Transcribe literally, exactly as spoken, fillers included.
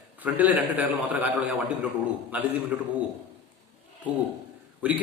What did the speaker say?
ഫ്രണ്ടിലെ രണ്ട് ടയറിൽ മാത്രമേ കാറ്റുള്ളൂ. ആ വണ്ടി മുന്നോട്ട് ഓടുവോ? നല്ല രീതിയിൽ മുന്നോട്ട് പോവോ? പോകൂ? ഒരിക്കലും.